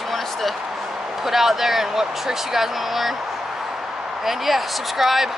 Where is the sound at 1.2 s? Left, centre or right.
Centre.